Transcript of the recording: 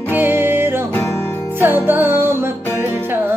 के रहूं सदा मैं।